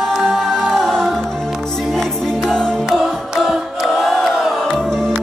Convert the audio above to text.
She makes me go, oh, oh, oh.